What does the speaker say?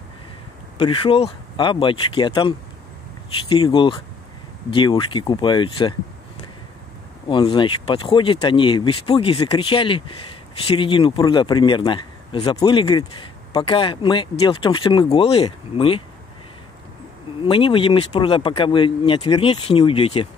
Пришел, а батюшки, а там 4 голых девушки купаются. Он, значит, подходит, они в испуге закричали, в середину пруда примерно заплыли, говорит, пока мы, дело в том, что мы голые, мы не выйдем из пруда, пока вы не отвернетесь, не уйдете.